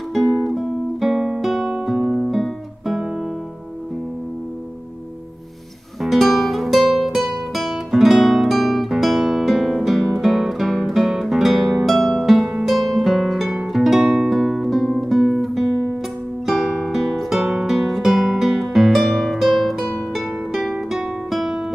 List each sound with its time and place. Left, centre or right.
0.1 s guitar: centre
2.0 s music: centre
2.3 s guitar: centre
6.0 s music: centre
12.6 s harp: centre
13.7 s music: centre
15.0 s guitar: centre
16.8 s music: centre
20.9 s guitar: centre